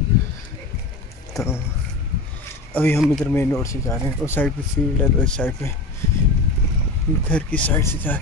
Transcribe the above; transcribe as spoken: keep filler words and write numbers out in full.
तो अभी हम इधर मेन रोड से जा रहे हैं, उस साइड पे फील्ड है, तो इस साइड पे घर की साइड से जा।